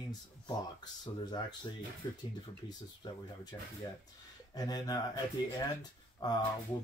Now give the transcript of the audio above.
Box. So there's actually 15 different pieces that we have a chance to get. And then at the end, we'll